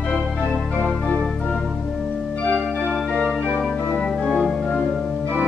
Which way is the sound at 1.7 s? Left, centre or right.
Centre.